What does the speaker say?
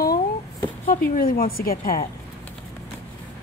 Puppy really wants to get pet.